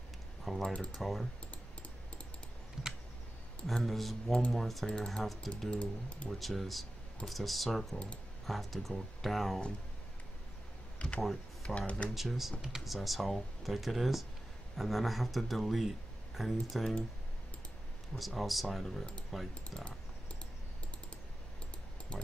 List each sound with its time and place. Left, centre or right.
0.5 s typing: centre
0.9 s speech: centre
3.6 s speech: centre
5.7 s speech: left
6.3 s speech: centre
11.0 s speech: left
12.1 s speech: centre
18.1 s speech: centre